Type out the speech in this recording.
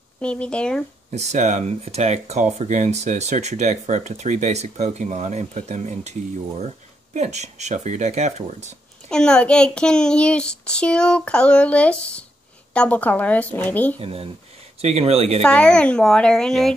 Maybe there. This attack, Call for Goon, says search your deck for up to 3 basic Pokemon and put them into your bench. Shuffle your deck afterwards. And look, it can use 2 colorless, double colorless maybe. And then, so you can really get it going. Fire and water energy.